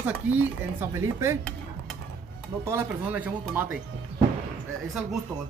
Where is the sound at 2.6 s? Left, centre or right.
Centre.